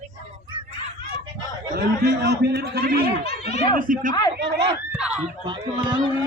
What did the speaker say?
อยู่ที่ LPS Academy อันดับ10ครับ ติดฝากขึ้นมาลูกนี้